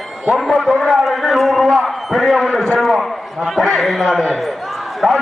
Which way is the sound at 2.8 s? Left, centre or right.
Centre.